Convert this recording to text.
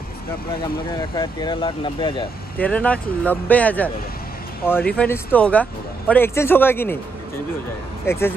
इसका प्राइस हम लोग ने रखा है 13,90,000। 13,90,000। और रिफाइनेंस तो होगा। और एक्सचेंज होगा कि नहीं? एक्सचेंज भी हो जाएगा। एक्सचेंज।